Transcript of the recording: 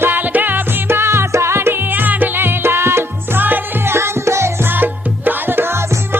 लाल ग भीमा, साडी आणलंय लाल. साडी आणले लाल, लाल ग.